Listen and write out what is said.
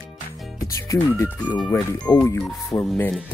It's true that we already owe you for many